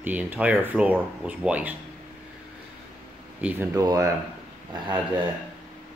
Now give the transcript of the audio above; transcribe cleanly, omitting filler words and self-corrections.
The entire floor was white, even though I had